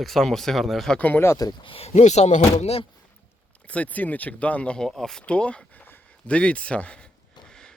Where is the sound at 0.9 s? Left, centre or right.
Left.